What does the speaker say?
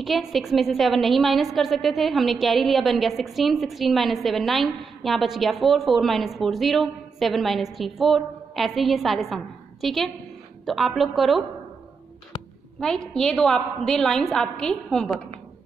ठीक है, 6 में से 7 नहीं माइनस कर सकते थे, हमने कैरी लिया, बन गया 16, 16 माइनस 7 9, यहाँ बच गया 4, 4 माइनस 4 0, 7 माइनस 3 4, ऐसे ही ये सारे सम। ठीक है, तो आप लोग करो, राइट। ये दो लाइंस आपकी होमवर्क है।